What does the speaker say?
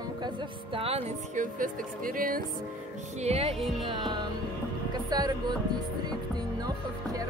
Kazakhstan. It's her first experience here in Kasaragod district in north of Kerala.